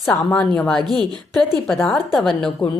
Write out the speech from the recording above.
ಸಾಮಾನ್ಯವಾಗಿ ಪ್ರತಿ ಪದಾರ್ಥವನ್ನು.